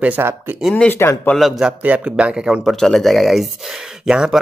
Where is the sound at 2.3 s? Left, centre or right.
Centre.